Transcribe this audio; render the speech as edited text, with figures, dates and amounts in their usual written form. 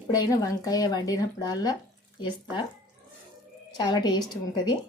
ఎప్పుడైనా వంకాయ వండినప్పుడల్లా వేస్తా, చాలా టేస్ట్ ఉంటుంది.